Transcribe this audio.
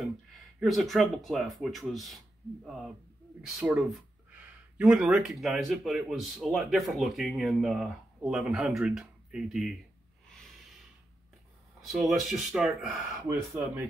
And here's a treble clef, which was sort of, you wouldn't recognize it, but it was a lot different looking in 1100 AD. So let's just start with making.